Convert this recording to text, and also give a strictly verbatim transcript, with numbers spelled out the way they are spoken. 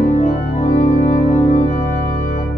(no speech)